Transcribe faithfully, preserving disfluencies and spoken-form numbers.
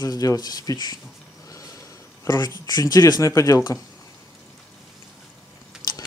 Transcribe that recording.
Сделать спичечную. Короче, очень интересная поделка.